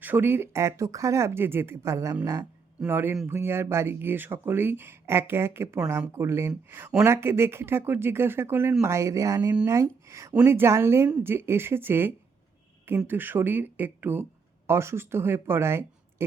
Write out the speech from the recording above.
শরীর এত খারাপ যে যেতে পারলাম না। নরেন ভূঁইয়ার বাড়ি গিয়ে সকলেই একে একে প্রণাম করলেন। ওনাকে দেখে ঠাকুর জিজ্ঞাসা করলেন, মায়েরে আনেন নাই? উনি জানলেন যে এসেছে, কিন্তু শরীর একটু অসুস্থ হয়ে পড়ায়।